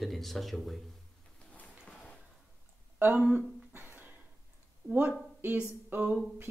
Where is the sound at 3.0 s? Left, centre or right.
Right.